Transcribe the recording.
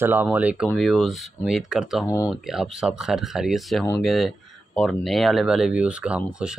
अस्सलाम वालेकुम व्यूज़, उम्मीद करता हूँ कि आप सब खैर खैरियत से होंगे और नए आने वाले व्यूज़ का हम खुश।